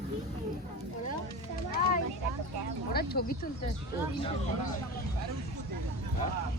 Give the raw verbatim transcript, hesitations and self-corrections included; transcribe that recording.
ওরা ছবি তুলতে।